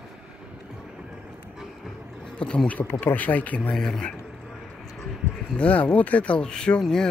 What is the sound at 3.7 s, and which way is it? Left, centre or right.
Speech, centre.